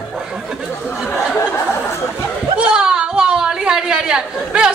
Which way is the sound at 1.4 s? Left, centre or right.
Left.